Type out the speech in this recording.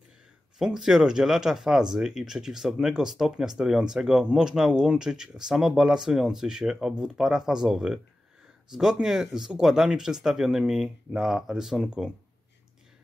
Funkcję rozdzielacza fazy i przeciwstawnego stopnia sterującego można łączyć w samobalansujący się obwód parafazowy zgodnie z układami przedstawionymi na rysunku.